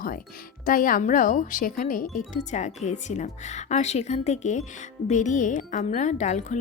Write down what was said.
হয়, তাই আমরাও সেখানে একটু চা খেয়েছিলাম। আর সেখান থেকে বেরিয়ে আমরা ডালখোলা।